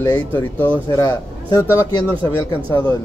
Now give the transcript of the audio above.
Y todo, se notaba que ya no les había alcanzado.